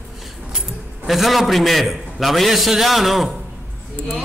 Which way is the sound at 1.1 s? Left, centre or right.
Centre.